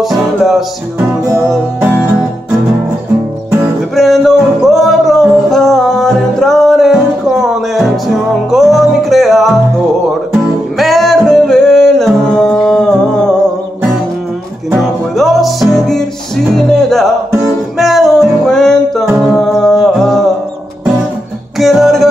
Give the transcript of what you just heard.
En la ciudad. Me prendo un porro para entrar en conexión con mi creador y me revela que no puedo seguir sin ella. Me doy cuenta que larga.